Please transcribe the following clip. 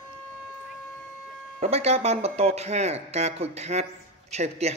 របាយការណ៍បានបន្តថា ការខូចខាតឆេះផ្ទះ។